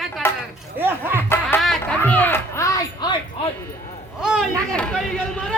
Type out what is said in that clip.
தம்பி, ஆய் ஆய் ஆய். கைகள்.